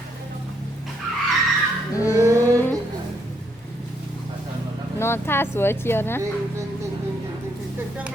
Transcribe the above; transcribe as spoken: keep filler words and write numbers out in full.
อืม นอนท่าสวยเชียวนะ เก่งเก่งเก่งเก่งเก่งเก่งเก่งเก่ง